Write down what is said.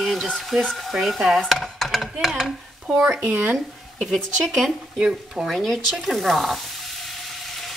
And just whisk very fast, and then pour in, if it's chicken, you pour in your chicken broth.